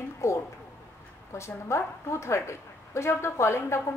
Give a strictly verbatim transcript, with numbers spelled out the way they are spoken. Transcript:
In court. Question number two thirty. Which of the following document?